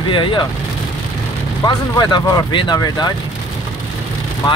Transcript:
Ver aí, ó. Quase não vai dar pra ver, na verdade.